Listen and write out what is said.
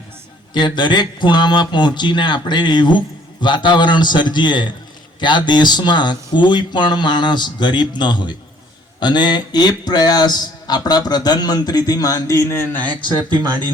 કે દરેક ખૂણામાં પહોંચીને આપણે એવું વાતાવરણ સર્જીએ કે આ દેશમાં કોઈ પણ માણસ ગરીબ ન હોય. અને એ પ્રયાસ આપણા પ્રધાનમંત્રીથી માંડીને, નાયક સાહેબથી માંડીને.